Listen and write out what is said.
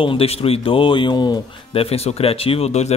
Um destruidor e um defensor criativo, dois.